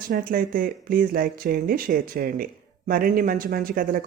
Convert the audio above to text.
నచ్చినట్లయితే please like చేయండి, share చేయండి. మరిన్ని మంచి మంచి కథల.